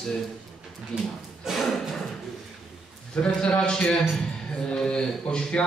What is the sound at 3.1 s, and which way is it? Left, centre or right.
A man's voice, left.